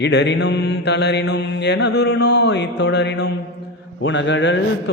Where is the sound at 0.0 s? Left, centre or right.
Left.